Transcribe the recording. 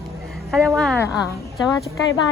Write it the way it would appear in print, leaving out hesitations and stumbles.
เขาเรียกว่าจะว่าใกล้บ้าน